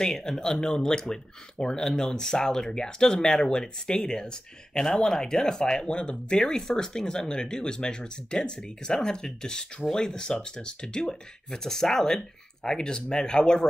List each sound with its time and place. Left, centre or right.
0.0 s speech: centre